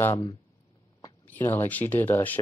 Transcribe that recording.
You know, like she did